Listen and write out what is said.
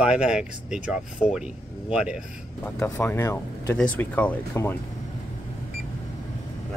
5X, they drop 40. What if? About to find out. To this we call it. Come on.